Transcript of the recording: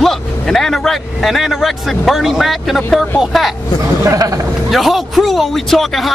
Look, an anorexic Bernie Mac in a purple hat. Your whole crew only talking.